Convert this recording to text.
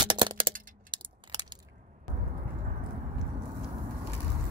(no speech)